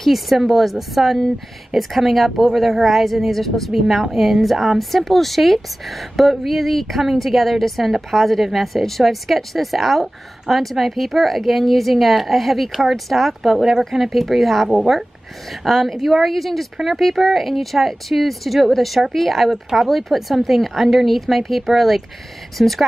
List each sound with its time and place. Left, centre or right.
0.1 s speech: centre
4.1 s a woman's voice: centre
13.4 s speech: centre
14.7 s speech: centre